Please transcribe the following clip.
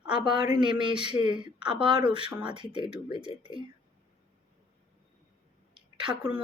আবার নেমে এসে আবারও সমাধিতে ডুবে যেতে। ঠাকুর।